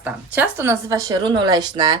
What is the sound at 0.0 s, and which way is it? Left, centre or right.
A woman's voice, centre.